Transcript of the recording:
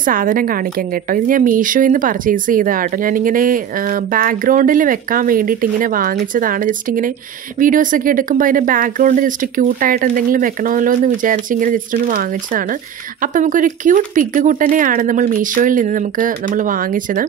സാധനം കാണിക്കാം കേട്ടോ. ഇത് ഞാൻ മീഷോയിൽ നിന്ന് പർച്ചേസ് ചെയ്തതാണ് കേട്ടോ. ഞാനിങ്ങനെ ബാക്ക്ഗ്രൗണ്ടിൽ വെക്കാൻ വേണ്ടിയിട്ട് ഇങ്ങനെ വാങ്ങിച്ചതാണ്. ജസ്റ്റ് ഇങ്ങനെ വീഡിയോസൊക്കെ എടുക്കുമ്പോൾ അതിന്റെ ബാക്ക്ഗ്രൗണ്ട് ജസ്റ്റ് ക്യൂട്ടായിട്ട് എന്തെങ്കിലും വെക്കണമല്ലോ എന്ന് വിചാരിച്ച് ഇങ്ങനെ ജസ്റ്റ് ഒന്ന് വാങ്ങിച്ചതാണ്. അപ്പോൾ നമുക്കൊരു ക്യൂട്ട് പിഗ് കുട്ടനെയാണ് നമ്മൾ മീഷോയിൽ നിന്ന് നമ്മൾ വാങ്ങിച്ചത്.